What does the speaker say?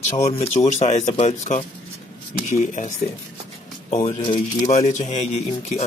अच्छा और mature size है बल्ब्स का, ये ऐसे। और ये वाले जो हैं ये इनके।